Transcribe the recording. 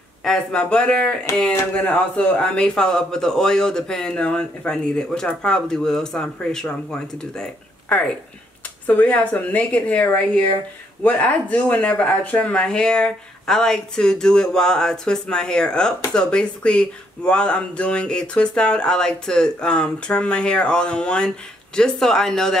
As my butter, and I'm gonna also, I may follow up with the oil depending on if I need it, which I probably will, so I'm pretty sure I'm going to do that. Alright, so we have some naked hair right here. What I do whenever I trim my hair, I like to do it while I twist my hair up. So basically, while I'm doing a twist out, I like to trim my hair all in one, just so I know that